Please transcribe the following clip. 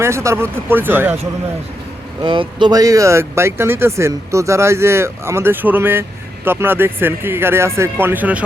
এসে তারপর পরিচয়। শোরুমে। তো ভাই, বাইকটা নিতেছেন, তো যারা এই যে আমাদের শোরুমে, তো আপনারা দেখছেন কি কি গাড়ি আছে, কন্ডিশনের।